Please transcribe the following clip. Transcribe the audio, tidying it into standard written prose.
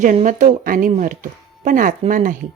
जन्मतो आणि मरतो, पण आत्मा नाही.